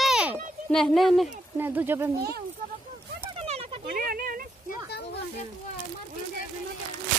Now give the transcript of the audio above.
নে নে নে নে, দু জবে।